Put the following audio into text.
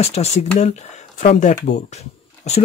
A signal from that board.